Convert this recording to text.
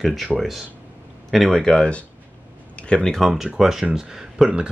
Good choice. Anyway, guys, if you have any comments or questions, put it in the